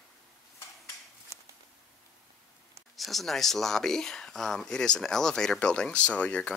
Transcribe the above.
This has a nice lobby. It is an elevator building, so you're going